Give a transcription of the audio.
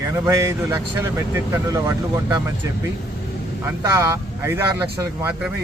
85 లక్షల మెట్రిక్ టన్నుల వడ్లు కొంటామని చెప్పి అంతా 5-6 లక్షలకు మాత్రమే.